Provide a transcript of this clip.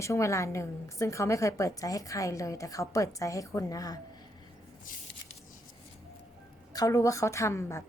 ช่วงเวลาหนึ่ง ซึ่งเขาไม่เคยเปิดใจให้ใครเลย แต่เขาเปิดใจให้คุณนะคะ เขารู้ว่าเขาทำแบบ